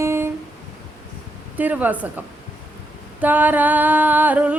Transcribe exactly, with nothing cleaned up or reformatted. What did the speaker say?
Thiruvasagam. தாரா அருள்.